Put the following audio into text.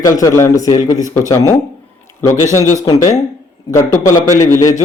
Agriculture land సేల్కు తీసుకొచ్చాము. Location చూసుకుంటే గట్టుప్పలపల్లి village,